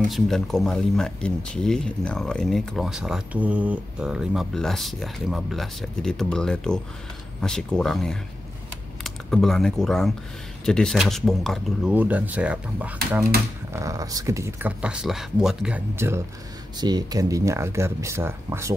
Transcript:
9,5 inci. Ini kalau nggak salah tuh 15 ya, 15 ya. Jadi tebelnya tuh masih kurang ya, ketebalannya kurang. Jadi saya harus bongkar dulu dan saya tambahkan sedikit kertas lah buat ganjel si candinya agar bisa masuk.